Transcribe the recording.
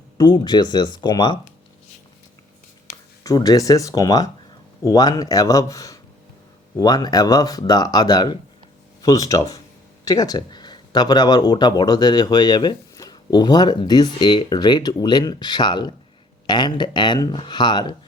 Two dresses comma, two dresses comma, one above the other full stop. ঠিক আছে? তারপরে আবার ওটা বড়দের হয়ে যাবে। Over this a red woollen shawl and an her.